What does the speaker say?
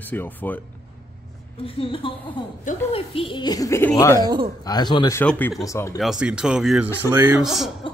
See your foot. No. Don't put my feet in your video. Why? I just want to show people something. You all seen 12 Years of Slaves?